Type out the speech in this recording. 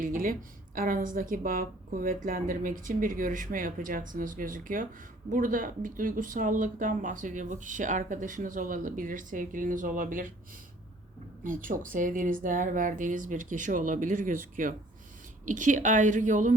İlgili aranızdaki bağı kuvvetlendirmek için bir görüşme yapacaksınız gözüküyor. Burada bir duygusallıktan bahsediyor. Bu kişi arkadaşınız olabilir, sevgiliniz olabilir. Çok sevdiğiniz, değer verdiğiniz bir kişi olabilir gözüküyor. İki ayrı yolun.